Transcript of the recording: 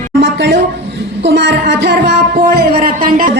ಮಕ್ಕಳು ಕುಮಾರ್ ಅಥರ್ವ ಪೋಳ್ ಇವರ ತಂಡ.